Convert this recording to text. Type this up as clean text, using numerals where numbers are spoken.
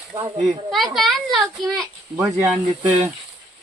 हे. काय काय आणलं की नाही? भजी आणली तर.